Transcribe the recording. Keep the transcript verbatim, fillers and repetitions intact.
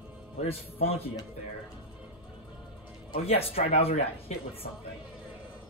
There's Funky up there. Oh yes, Dry Bowser got hit with something.